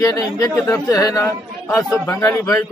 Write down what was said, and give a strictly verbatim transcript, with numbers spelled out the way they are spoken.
Indian की तरफ से है ना, आज सब बंगाली भाई।